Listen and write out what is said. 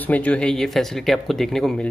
उसमें जो है ये फैसिलिटी आपको देखने को मिल।